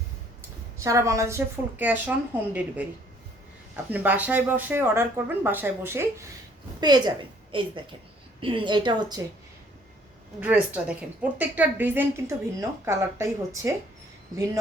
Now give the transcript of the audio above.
সারা বাংলাদেশে full cash on home delivery. আপনি বাসায় বসে অর্ডার করবেন, বাসায় বসেই পেয়ে যাবেন। এই দেখেন, এইটা হচ্ছে ড্রেসটা। দেখেন, প্রত্যেকটা ডিজাইন কিন্তু ভিন্ন, কালারটাই হচ্ছে ভিন্ন।